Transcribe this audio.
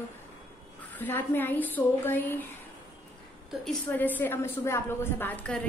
रात में आई, सो गई, तो इस वजह से अब मैं सुबह आप लोगों से बात कर रही।